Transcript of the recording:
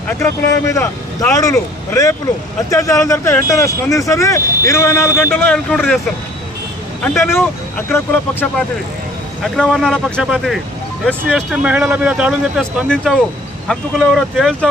అగ్రకులాల మీద దాడులు, రేపులు, అత్యాచారాలు జరిగితే వెంటనే స్పందిస్తుంది, 24 గంటల్లో ఎన్కౌంటర్ చేస్తారు. అంటే నువ్వు అగ్రకుల పక్షపాతివి, అగ్రవర్ణాల పక్షపాతివి. ఎస్సీ ఎస్టీ మహిళల మీద దాడులు జరిగితే స్పందించవు, హంతకులు ఎవరో తేల్చవు.